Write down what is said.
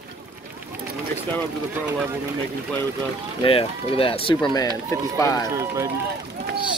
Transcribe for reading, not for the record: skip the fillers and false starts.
When they step up to the pro level, then they can play with us. Yeah, look at that. Superman, 55. Baby.